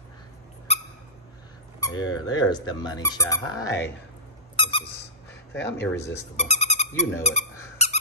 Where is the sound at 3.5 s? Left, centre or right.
Left.